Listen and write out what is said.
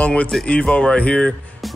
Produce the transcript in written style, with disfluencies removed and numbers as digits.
Along with the Evo right here.